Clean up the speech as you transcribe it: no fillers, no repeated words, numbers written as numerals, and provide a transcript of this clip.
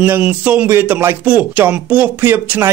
និងសូមវាយតម្លៃខ្ពស់ចំពោះភាពច្នៃ